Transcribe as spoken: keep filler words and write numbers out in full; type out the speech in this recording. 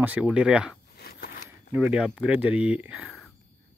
Masih ulir ya. Ini udah di-upgrade jadi.